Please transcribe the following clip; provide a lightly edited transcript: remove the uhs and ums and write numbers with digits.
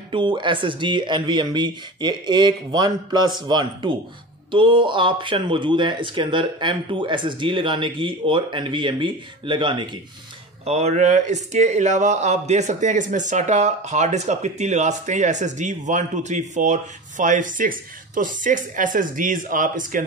2 SSD NVMe, ये एक 1 + 1 2, दो ऑप्शन मौजूद हैं इसके अंदर M2 SSD लगाने की और NVMe लगाने की। और इसके अलावा आप देख सकते हैं कि इसमें साटा हार्ड डिस्क आप कितनी लगा सकते हैं या SSD 1 2 3 4 5 6, तो 6 SSDs आप इसके अंदर।